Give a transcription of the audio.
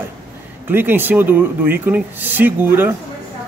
Clica em cima do ícone, segura.